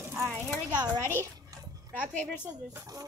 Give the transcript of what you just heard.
Alright, here we go. Ready? Rock, paper, scissors.